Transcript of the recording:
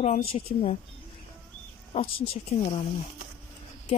Oranı çəkim mən. Açın, çəkim oranı.